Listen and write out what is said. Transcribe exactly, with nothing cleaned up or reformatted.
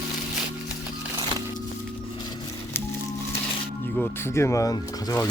이거 두 개만 가져가겠습니다.